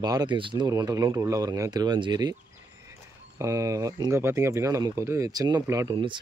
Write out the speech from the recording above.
பாரத் யூனிவர்சிட்டிலேருந்து ஒரு 1.5 கிலோமீட்டர் உள்ளே வருங்க திருவாஞ்சேரி. இங்கே பார்த்திங்க அப்படின்னா நமக்கு வந்து சின்ன பிளாட் ஒன்று.